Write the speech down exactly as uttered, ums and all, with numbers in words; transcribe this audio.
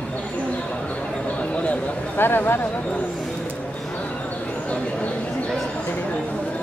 வர வர வர.